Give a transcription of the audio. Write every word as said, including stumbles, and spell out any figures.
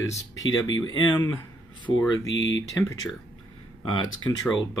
Is P W M for the temperature. Uh, it's controlled